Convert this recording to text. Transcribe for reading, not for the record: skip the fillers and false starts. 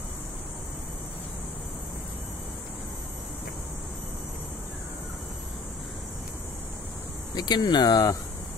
लेकिन।